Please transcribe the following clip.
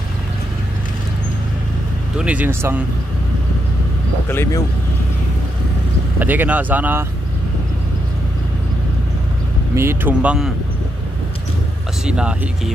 Tuni zingsang Kalaymyo a diakin ah zana mi thum bang a sihna hih kim.